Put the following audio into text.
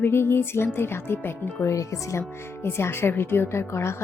বেরিয়ে গিয়েছিলাম, তাই রাতেই প্যাকিং করে রেখেছিলাম। এই যে আসার ভিডিওটা করা।